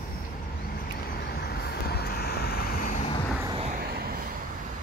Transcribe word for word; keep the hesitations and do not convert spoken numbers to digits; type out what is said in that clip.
(no speech)